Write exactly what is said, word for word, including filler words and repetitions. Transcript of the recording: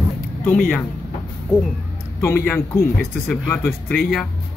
Tom Yam. Kung. Tom Yam Kung. Este es el plato estrella.